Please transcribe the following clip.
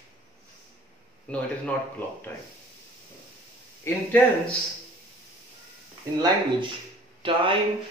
No, it is not clock time. In tense, in language, time